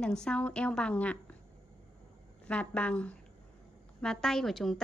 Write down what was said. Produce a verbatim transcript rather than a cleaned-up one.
Đằng sau eo bằng ạ. Vạt bằng. Và tay của chúng ta.